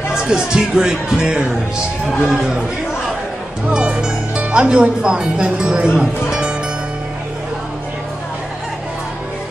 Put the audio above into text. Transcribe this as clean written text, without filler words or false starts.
It's because T. Greg cares. He really does. I'm doing fine, thank you very much.